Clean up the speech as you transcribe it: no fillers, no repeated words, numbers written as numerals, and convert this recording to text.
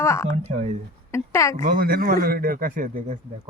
तोंड ठेवायचं. टाक. बघून दे ना मला व्हिडिओ कसे येते, कसं नाही.